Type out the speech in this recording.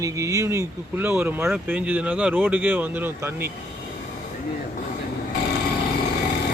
இன்றைக்கி ஈவினிங்குள்ளே ஒரு மழை பெஞ்சதுனாக்கா ரோடுக்கே வந்துடும் தண்ணி.